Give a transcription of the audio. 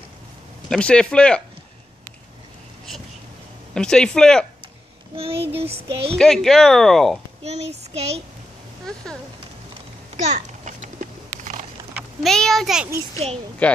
Let me see a flip. Let me see you flip. You want me to do skate? Good girl. You want me to skate? Uh-huh. Go. Videotape me skating. Okay.